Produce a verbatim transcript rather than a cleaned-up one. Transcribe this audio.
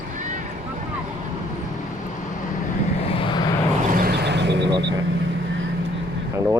ดูรถฮะ ทางโน้น